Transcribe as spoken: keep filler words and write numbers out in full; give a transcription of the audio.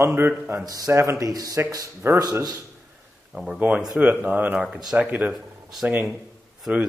hundred seventy-six verses, and we're going through it now in our consecutive singing through.